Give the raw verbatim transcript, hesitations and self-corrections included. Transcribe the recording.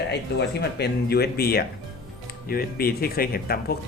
ไอตัวที่มันเป็น USB อ่ะ USB ที่เคยเห็นตามพวก